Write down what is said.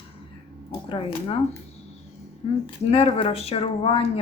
Україна. Нерви, розчарування.